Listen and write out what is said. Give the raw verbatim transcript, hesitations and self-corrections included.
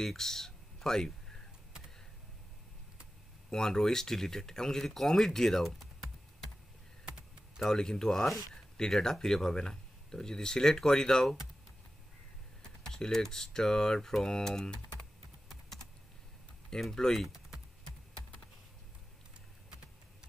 Six five, one row is deleted. এবং যদি commit দিয়ে দাও, তাহলে কিন্তু আর ডেটাটা ফিরে পাবে না। তো যদি সিলেক্ট করি দাও, select star from employee.